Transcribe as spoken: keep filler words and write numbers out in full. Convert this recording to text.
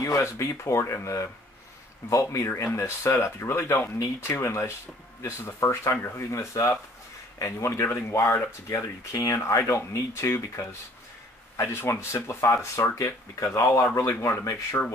U S B port and the voltmeter in this setup. You really don't need to unless this is the first time you're hooking this up and you want to get everything wired up together. You can. I don't need to because I just wanted to simplify the circuit, because all I really wanted to make sure